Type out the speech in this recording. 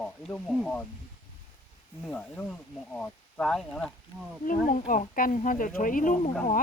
Ib lub moos os nws, ib lub moos os txaib no. Lub moos os kas ho tseem tshuav ib lub moos os.